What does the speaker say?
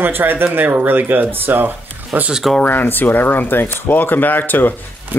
I tried them, they were really good, so let's just go around and see what everyone thinks. Welcome back to